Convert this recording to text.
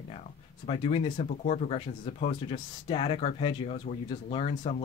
Now. So by doing these simple chord progressions as opposed to just static arpeggios where you just learn some